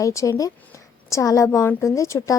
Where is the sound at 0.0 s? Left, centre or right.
Centre.